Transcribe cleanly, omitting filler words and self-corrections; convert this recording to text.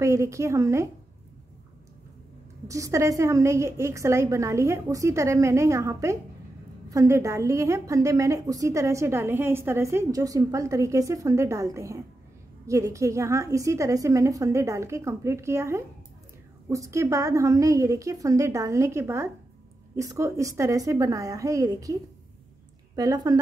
ये देखिए हमने जिस तरह से हमने ये एक सिलाई बना ली है उसी तरह मैंने यहाँ पे फंदे डाल लिए हैं। फंदे मैंने उसी तरह से डाले हैं, इस तरह से जो सिंपल तरीके से फंदे डालते हैं। ये देखिए यहाँ इसी तरह से मैंने फंदे डाल के कंप्लीट किया है। उसके बाद हमने ये देखिए फंदे डालने के बाद इसको इस तरह से बनाया है। ये देखिए पहला फंदा।